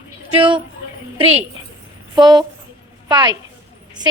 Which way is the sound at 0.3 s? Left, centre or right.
Centre.